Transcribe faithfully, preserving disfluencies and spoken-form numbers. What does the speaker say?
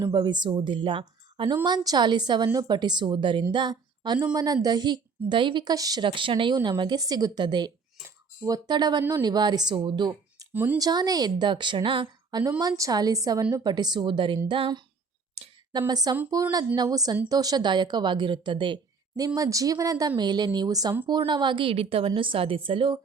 ಅನುಭವಿಸುವುದಿಲ್ಲ. ಹನುಮಾನ್ ಚಾಲೀಸವನ್ನು ಪಠಿಸುವುದರಿಂದ ಹನುಮನ ದೈಹಿ ದೈವಿಕ ರಕ್ಷಣೆಯು ನಮಗೆ ಸಿಗುತ್ತದೆ. ಒತ್ತಡವನ್ನು ನಿವಾರಿಸುವುದು. ಮುಂಜಾನೆ ಎದ್ದಾಕ್ಷಣ ಹನುಮಾನ್ ಚಾಲೀಸವನ್ನು ಪಠಿಸುವುದರಿಂದ ನಮ್ಮ ಸಂಪೂರ್ಣ ದಿನವು ಸಂತೋಷದಾಯಕವಾಗಿರುತ್ತದೆ. ನಿಮ್ಮ ಜೀವನದ ಮೇಲೆ ನೀವು ಸಂಪೂರ್ಣವಾಗಿ ಹಿಡಿತವನ್ನು ಸಾಧಿಸಲು.